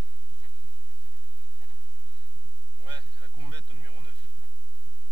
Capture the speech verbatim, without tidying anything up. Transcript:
Ouais, la combette numéro neuf.